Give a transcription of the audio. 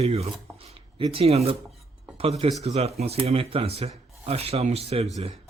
Seviyorum. Etin yanında patates kızartması yemektense haşlanmış sebze,